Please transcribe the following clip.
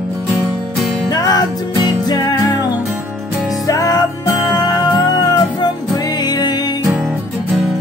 Knocked me down, stopped my heart from bleeding.